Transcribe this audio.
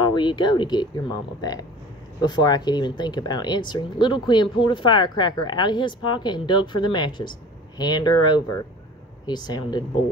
Will you go to get your mama back? Before I could even think about answering, little Quinn pulled a firecracker out of his pocket and dug for the matches. Hand her over. He sounded bored.